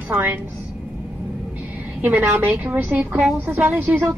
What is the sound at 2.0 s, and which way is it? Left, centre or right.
A woman's voice, right.